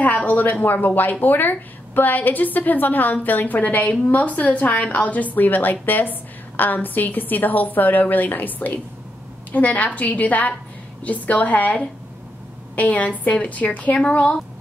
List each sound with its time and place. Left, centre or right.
0.0 s a woman's voice: left